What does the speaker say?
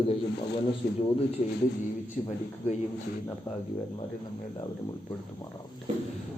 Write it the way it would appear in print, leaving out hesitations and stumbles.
അവന് സുജൂദ് ചെയ്ത് ജീവിച്ച് മരിക്കുകയും ചെയ്യുന്ന ഭാഗ്യവാന്മാരെ നമ്മെല്ലാവരും ഉൾപ്പെടുത്തുമാറാവട്ടെ.